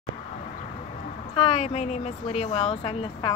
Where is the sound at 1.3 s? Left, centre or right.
Left.